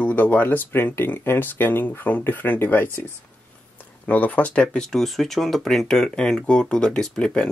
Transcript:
Do the wireless printing and scanning from different devices. Now the first step is to switch on the printer and go to the display panel.